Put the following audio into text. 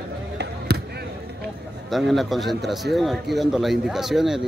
Están en la concentración aquí dando las indicaciones.